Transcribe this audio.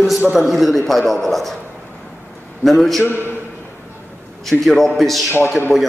Nisbatan iliqlik paydo bo'ladi. Nima uchun? Chunki Robbingiz shokir bo'lgan.